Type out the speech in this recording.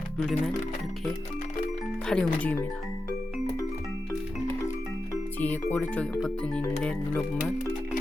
누르면 이렇게 팔이 움직입니다. 뒤에 꼬리 쪽에 버튼이 있는데 눌러보면.